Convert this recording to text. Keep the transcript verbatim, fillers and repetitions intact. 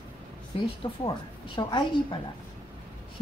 Raised to four. So, I E pala.